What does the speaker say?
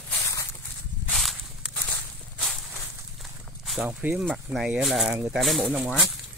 Còn phía mặt này là người ta lấy mũ năm ngoái.